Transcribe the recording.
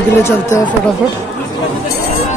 के लिए चलते हैं फटाफट।